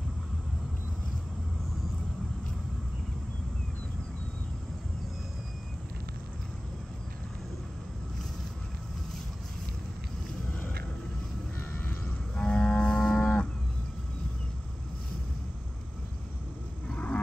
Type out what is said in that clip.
(no speech)